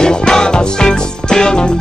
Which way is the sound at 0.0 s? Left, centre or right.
Centre.